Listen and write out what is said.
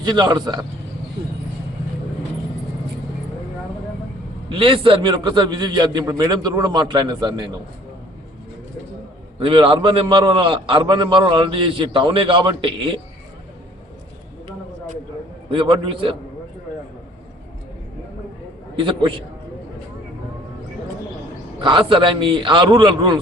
ఇచ్చిన order sir. లేదు sir, మీరు ఒక్కసారి విజిట్ చేద్దాం. ఇప్పుడు మేడంతో కూడా మాట్లాడినా సార్ నేను. మీరు urban MRO alert చేసి టౌనే కాబట్టి. What you sir, is a question కాదు సార్. ఆయన ఆ రూరల్.